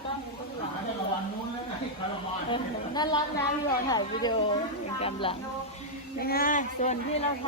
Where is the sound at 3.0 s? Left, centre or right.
Centre.